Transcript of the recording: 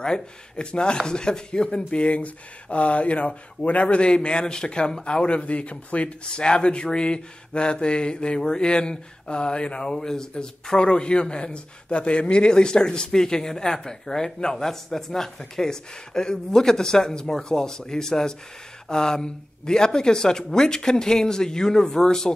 Right? It's not as if human beings, whenever they managed to come out of the complete savagery that they were in, as proto-humans, that they immediately started speaking in epic, right? No, that's not the case. Look at the sentence more closely. He says, the epic is such which contains the universal